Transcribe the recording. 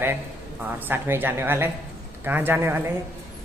और साथ में जाने वाले, कहाँ जाने वाले हैं?